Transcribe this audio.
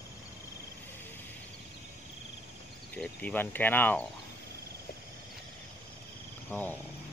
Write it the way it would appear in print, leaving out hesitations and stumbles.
Jetiban Canal. Oh.